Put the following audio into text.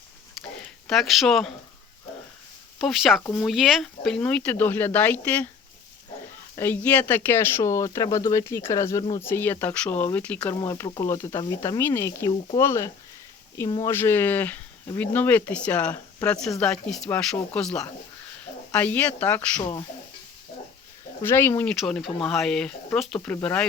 Так що по-всякому є, пильнуйте, доглядайте. Є таке, що треба до ветлікаря звернутися, є так, що ветлікар може проколоти там вітаміни, які уколи, і може відновитися працездатність вашого козла. А є так, що вже йому нічого не допомагає, просто прибирають.